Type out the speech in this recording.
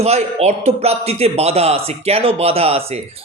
হয়? অর্থপ্রাপ্তিতে বাধা আসে। কেন বাধা আসে?